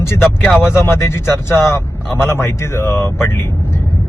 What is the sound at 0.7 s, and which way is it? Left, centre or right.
Speech, left.